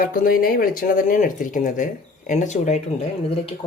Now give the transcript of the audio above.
വറുക്കുന്നതിനായി വെളിച്ചെണ്ണ തന്നെയാണ് എടുത്തിരിക്കുന്നത്. എണ്ണ ചൂടായിട്ടുണ്ട്. ഇനി ഇതിലേക്ക്